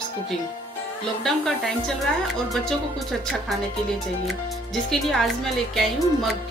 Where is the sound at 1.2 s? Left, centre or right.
Centre.